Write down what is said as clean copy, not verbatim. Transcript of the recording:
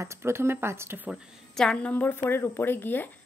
প্রথমে 5টা 4, 4 নম্বর 4-এর উপরে গিয়ে।